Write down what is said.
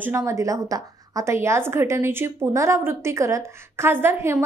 राजीनामा दिला होता. आता याच घटनेची पुनरावृत्ती करत खासदार हेमंत.